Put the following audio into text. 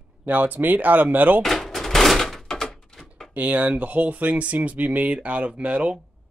Now it's made out of metal, and the whole thing seems to be made out of metal.